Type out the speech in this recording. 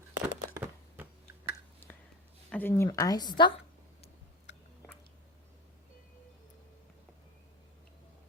아드님, 아 했어?